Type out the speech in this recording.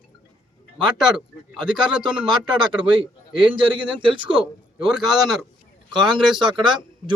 మాట్లాడు, అధికారులతో మాట్లాడు, అక్కడ పోయి ఏం జరిగిందని తెలుసుకో. ఎవరు కాదన్నారు. కాంగ్రెస్ అక్కడ.